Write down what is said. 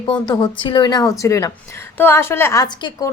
পর্যন্ত হচ্ছিলই না, হচ্ছিলই না। তো আসলে আজকে কোন